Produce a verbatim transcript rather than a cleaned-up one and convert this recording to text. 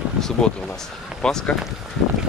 В субботу у нас Пасха.